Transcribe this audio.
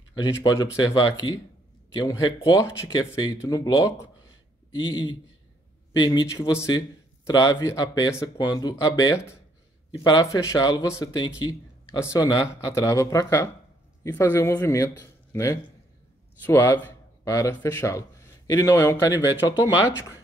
A gente pode observar aqui que é um recorte que é feito no bloco e permite que você trave a peça quando aberta. E para fechá-lo você tem que acionar a trava para cá e fazer um movimento, né, suave para fechá-lo. Ele não é um canivete automático.